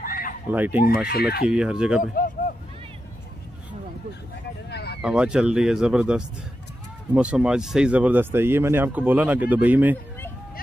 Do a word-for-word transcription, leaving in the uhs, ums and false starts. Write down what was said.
Lighting माशाल्लाह की हुई है हर जगह पे, हवा चल रही है ज़बरदस्त, मौसम आज सही ज़बरदस्त है। ये मैंने आपको बोला ना कि दुबई में।